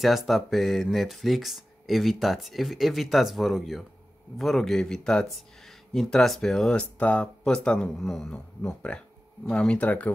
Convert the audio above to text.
Asta pe Netflix, evitați, evitați, vă rog eu. Vă rog eu, evitați. Intrați pe ăsta, pe ăsta nu, nu, nu, nu prea. M-am intrat că